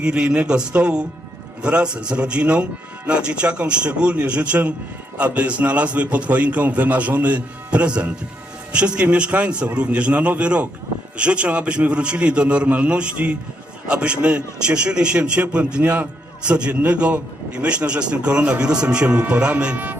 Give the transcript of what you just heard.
Wigilijnego stołu wraz z rodziną. Na dzieciakom szczególnie życzę, aby znalazły pod choinką wymarzony prezent. Wszystkim mieszkańcom również na nowy rok życzę, abyśmy wrócili do normalności, abyśmy cieszyli się ciepłem dnia codziennego i myślę, że z tym koronawirusem się uporamy.